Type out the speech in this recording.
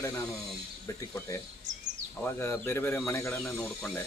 ನಾನು ಭೇಟಿ ಕೊಟ್ಟೆ. ಆವಾಗ ಬೇರೆ ಬೇರೆ ಮನೆಗಳನ್ನು ನೋಡಿಕೊಂಡೆ.